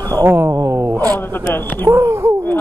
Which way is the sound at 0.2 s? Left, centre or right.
Right.